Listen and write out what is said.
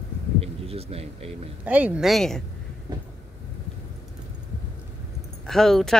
In Jesus' name, amen. Amen. Hold tight.